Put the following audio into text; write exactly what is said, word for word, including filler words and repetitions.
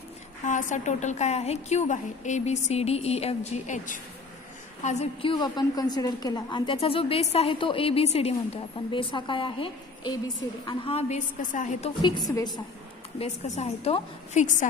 हा असा टोटल काय आहे? क्यूब आहे, A B C D E F G H. हा जर क्यूब आपण कन्सिडर केला आणि त्याचा जो बेस आहे तो A B C D म्हणतो आपण. बेस हा काय आहे? A B C D. आणि हा बेस कसा आहे? तो फिक्स बेस आहे. बेस कसा आहे? तो फिक्स आहे.